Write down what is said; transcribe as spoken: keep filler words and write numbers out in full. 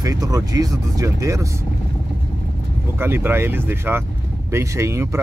Feito o rodízio dos dianteiros. Vou calibrar eles, deixar bem cheinho para